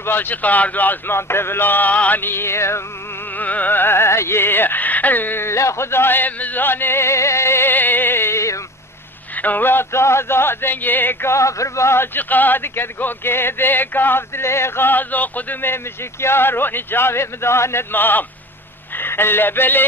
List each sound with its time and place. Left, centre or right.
0.0 s speech: left
1.1 s a man's voice: left
3.3 s music: left
5.4 s a man's voice: left
7.7 s music: left
9.4 s speech: left
11.2 s a man's voice: left
12.2 s speech: left
14.9 s speech: left
15.6 s speech: left
17.9 s speech: left